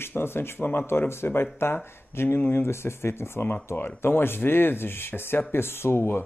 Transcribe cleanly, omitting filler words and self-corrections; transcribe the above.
Substância anti-inflamatória, você vai estar diminuindo esse efeito inflamatório. Então, às vezes, se a pessoa